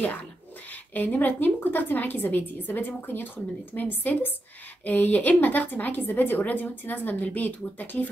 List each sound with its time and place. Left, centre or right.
0.9 s a woman's voice: left